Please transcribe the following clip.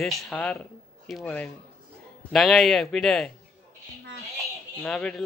সার কি বলে ডাঙাই পিঠে না। পিঠে।